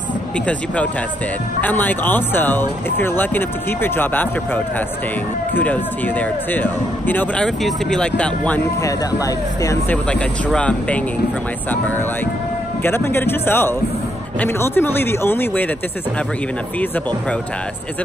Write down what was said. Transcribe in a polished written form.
because you protested. And like also, if you're lucky enough to keep your job after protesting, kudos to you there too. You know, but I refuse to be like that one kid that like stands there with like a drum banging for my supper. Like, get up and get it yourself. I mean, ultimately, the only way that this is ever even a feasible protest is if